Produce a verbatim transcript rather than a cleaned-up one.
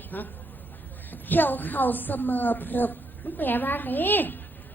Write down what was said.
ฮะ เขียวเข่าเสมอพรึบ มันแปลว่าไง